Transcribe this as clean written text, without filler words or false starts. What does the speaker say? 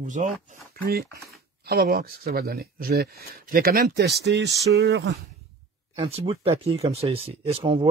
Vous autres. Puis, on va voir ce que ça va donner. Je l'ai quand même testé sur un petit bout de papier comme ça ici. Est-ce qu'on voit?